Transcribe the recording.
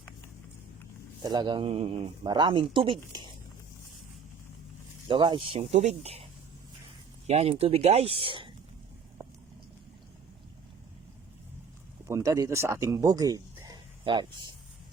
Talagang maraming tubig. Ito guys, yung tubig. Yan yung tubig guys. Pupunta dito sa ating bukid guys.